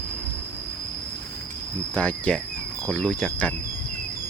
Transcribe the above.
คุณตาแจะคนรู้จักกัน